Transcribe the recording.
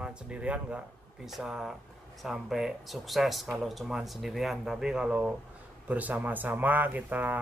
Sendirian nggak bisa sampai sukses kalau cuman sendirian, tapi kalau bersama-sama kita.